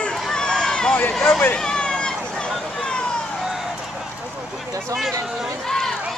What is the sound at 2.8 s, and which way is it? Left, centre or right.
Vehicle, centre.